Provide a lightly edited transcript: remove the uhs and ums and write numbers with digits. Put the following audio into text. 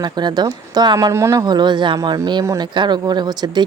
করে দাও। তো আমার মনে হলো যে আমার মেয়ে মনে কারো ঘরে হচ্ছে।